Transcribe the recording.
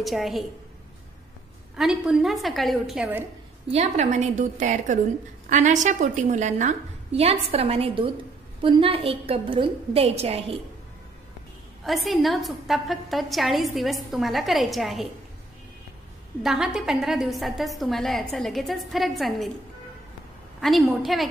आहे. आणि पुन्हा सकाळी उठल्यावर याप्रमाणे दूध तयार करून अनाशापोटी मुलांना याचप्रमाणे दूध पुन्हा 1 कप भरून द्यायचे आहे. असे न चुकता फक्त 40 दिवस तुम्हाला करायचे आहे. 10 ते 15 दिवसातच तुम्हाला याचा लगेचच फरक जाणवेल. आणि मोठ्या